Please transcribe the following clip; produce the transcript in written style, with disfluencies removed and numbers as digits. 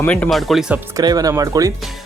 Comment ಮಾಡ್ಕೊಳ್ಳಿ, ಸಬ್ಸ್ಕ್ರೈಬನ್ನು ಮಾಡ್ಕೊಳ್ಳಿ.